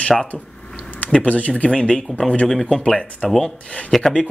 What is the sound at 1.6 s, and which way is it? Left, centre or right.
Speech, left.